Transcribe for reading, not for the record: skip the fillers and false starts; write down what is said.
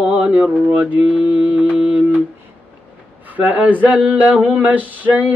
الرجيم. فأزلهما الشيطان.